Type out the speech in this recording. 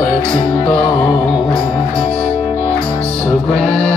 Skeleton bones. So grab.